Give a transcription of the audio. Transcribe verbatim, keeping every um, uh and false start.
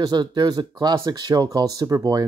There's a there's a classic show called Superboy.